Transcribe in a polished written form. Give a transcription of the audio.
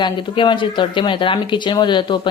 कारण की तू केव्हाची तळते म्हणे. तर आम्ही किचनमध्ये होतो. पण.